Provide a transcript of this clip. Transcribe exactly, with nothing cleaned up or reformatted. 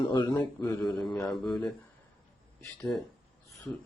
Örnek veriyorum yani böyle işte su.